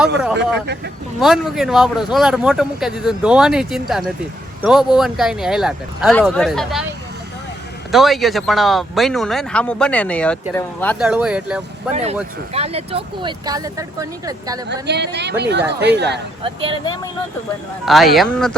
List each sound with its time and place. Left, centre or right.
1.2 s speech: centre
7.9 s speech: centre
11.9 s speech: right
14.7 s speech: right
16.4 s speech: centre
17.8 s speech: centre